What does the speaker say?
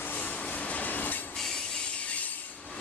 (no speech)